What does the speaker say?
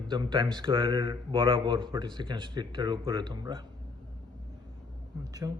একদম টাইম স্কোয়ারের বরাবর 42nd স্ট্রিটটার উপরে তোমরা, বুঝছো?